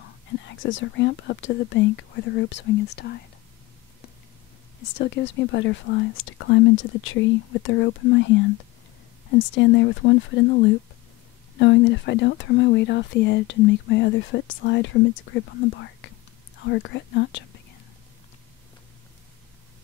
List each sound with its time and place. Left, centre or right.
0.0 s speech: left
4.7 s speech: left